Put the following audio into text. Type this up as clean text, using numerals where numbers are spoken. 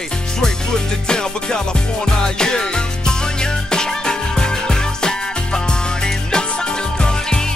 Straight putting it down for California, yeah.